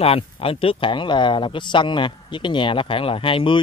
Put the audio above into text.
Nền ở trước khoảng là làm cái sân nè, với cái nhà là khoảng là 20.